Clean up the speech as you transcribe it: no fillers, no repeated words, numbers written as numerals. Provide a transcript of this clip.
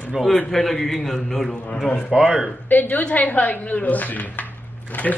It tastes like you're eating a noodle. It's on fire. It do taste like noodles. Let's see. It tastes